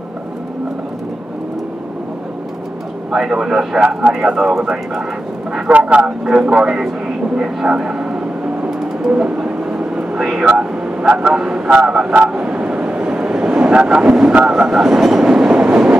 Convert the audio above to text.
毎度ご乗車ありがとうございます。福岡空港行き電車です。次は中洲川端、中洲川端。